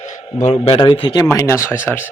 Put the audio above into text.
Battery থেকে minus হয় charge.